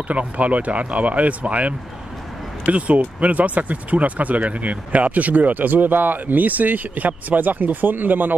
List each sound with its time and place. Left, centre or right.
0.1 s speech: right